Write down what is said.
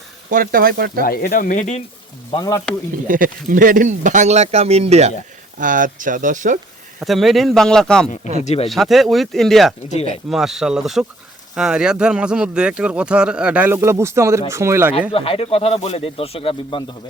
পরেরটা ভাই, পরেরটা। ভাই, এটা made in Bangla to India. Made in Bangla cum India. আচ্ছা দর্শক। আচ্ছা, মেড ইন বাংলা কাম। জি ভাই, জি। সাথে উইথ ইন্ডিয়া। জি ভাই। মাশাআল্লাহ। দর্শক, হ্যাঁ, রিয়াদ ভাইয়ের মাঝে মধ্যে একটা করে কথার ডায়লগগুলো বুঝতে আমাদের একটু সময় লাগে। একটু হাইটের কথাটা বলে দেই, দর্শকরা বিভ্রান্ত হবে।